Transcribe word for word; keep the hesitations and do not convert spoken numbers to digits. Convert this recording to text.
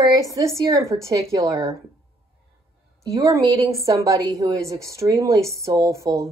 Aquarius, this year in particular, you are meeting somebody who is extremely soulful,